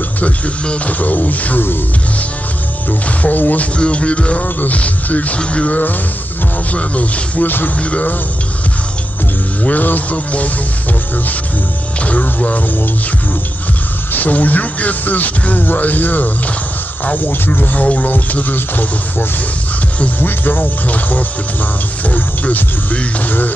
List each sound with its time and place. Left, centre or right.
0.8 s speech: left
2.9 s speech: left
3.7 s speech: left
7.4 s speech: left
7.8 s speech: left
9.6 s speech: left
12.0 s speech: left
14.1 s speech: left
17.7 s speech: left